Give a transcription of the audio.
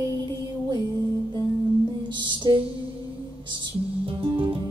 Lady with a mystic smile.